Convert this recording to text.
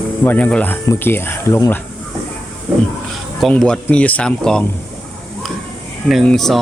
ว่าหยังก็ล่ะ เมื่อกี้หลงล่ะ กองบวชมีอยู่สามกอง หนึ่ง สอ